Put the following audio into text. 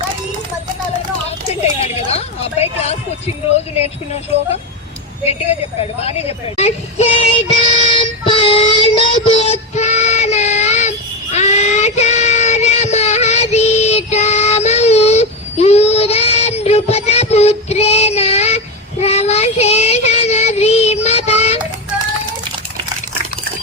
ఈ మధ్యకాలంలో ఆబ్సెంట్ అయినాడు కదా, ఆ అబ్బాయి క్లాస్కి వచ్చిన రోజు నేర్చుకున్న శ్లోకం గట్టిగా చెప్పాడు, బాగానే చెప్పాడు. అస్యైతాం పాండుపుత్రాణాం ఆచార్య మహదీకామం యూదాం ద్రుపదపుత్రేణ ప్రవశేషణ ధీమత.